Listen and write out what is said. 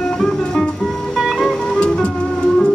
(no speech)